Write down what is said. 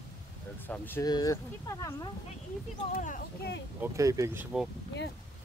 130. 25 오케이. 오케이, 125. 예.